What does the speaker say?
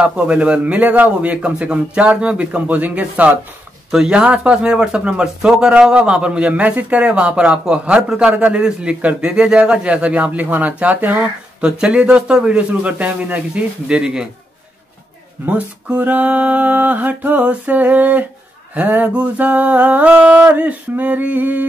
आपको अवेलेबल मिलेगा, वो भी एक कम से कम चार्ज में विद कंपोजिंग के साथ। तो यहाँ आसपास मेरा WhatsApp number show कर रहा होगा, वहां पर मुझे मैसेज करें, वहां पर आपको हर प्रकार का लिरिक्स लिख कर दे दिया जाएगा जैसा भी आप लिखवाना चाहते हो। तो चलिए दोस्तों वीडियो शुरू करते हैं बिना किसी देरी के। मुस्कुराहटों से है गुजारिश मेरी।